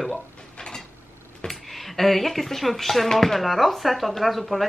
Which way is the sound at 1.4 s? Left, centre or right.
Centre.